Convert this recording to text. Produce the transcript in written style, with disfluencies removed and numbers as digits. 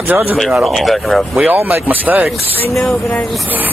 Judging you at all. We all make mistakes. I know, but I just want.